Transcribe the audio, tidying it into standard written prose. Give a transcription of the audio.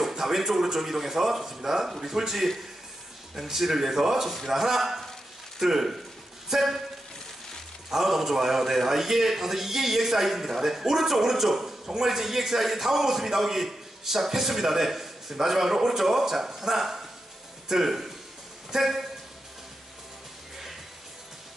자, 왼쪽으로 좀 이동해서 좋습니다. 우리 솔지 씨를 위해서 좋습니다. 하나, 둘, 셋. 아, 너무 좋아요. 네. 아, 이게 다들 이게 EXID입니다. 네. 오른쪽, 오른쪽. 정말 이제 EXID 다운 모습이 나오기 시작했습니다. 네. 마지막으로 오른쪽. 자, 하나, 둘, 셋.